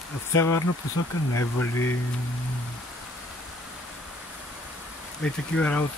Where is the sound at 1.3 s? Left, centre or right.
Left.